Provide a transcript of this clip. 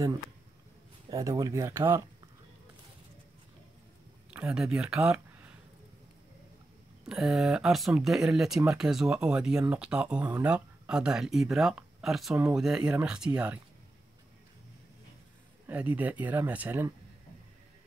هذا هو البيركار، هذا بيركار. أرسم الدائرة التي مركزها O، هذه النقطة O هنا. أضع الإبرة، أرسم دائرة من اختياري. هذه دائرة مثلا.